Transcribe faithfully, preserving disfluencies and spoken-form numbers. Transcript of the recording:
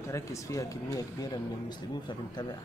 تركز فيها كمية كبيرة من المسلمين، فبنتابعها.